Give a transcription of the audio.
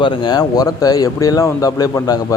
பாருங்க, உரத்தை எப்படியெல்லாம் வந்து அப்ளை பண்ணுறாங்க பாருங்க.